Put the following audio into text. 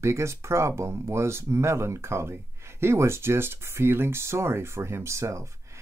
Biggest problem was melancholy. He was just feeling sorry for himself.